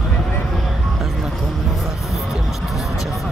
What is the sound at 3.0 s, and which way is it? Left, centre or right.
Vehicle, centre.